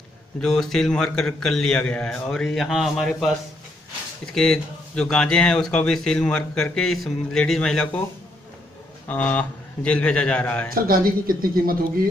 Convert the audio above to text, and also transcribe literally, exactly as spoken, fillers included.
जो सील मुहर कर, कर लिया गया है। और यहाँ हमारे पास इसके जो गांजे हैं उसका भी सील मुहर करके इस लेडीज महिला को आ, जेल भेजा जा रहा है। सर, गांजे की कितनी कीमत होगी?